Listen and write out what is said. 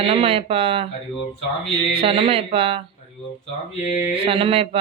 சரணமையப்பா. ஹரி ஓம் சுவாமியே. சரணமையப்பா. ஹரி ஓம் சுவாமியே. சரணமையப்பா.